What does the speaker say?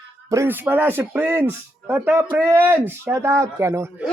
Prince pala, si Prince. Ito, Prince! Shout out. Yan, oh.